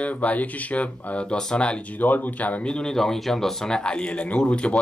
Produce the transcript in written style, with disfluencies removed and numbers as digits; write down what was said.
و یکیش که داستان علی جیدال بود که همه می‌دونید و اون یکی هم داستان علی النور بود که.